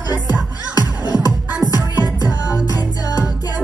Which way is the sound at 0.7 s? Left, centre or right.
Left.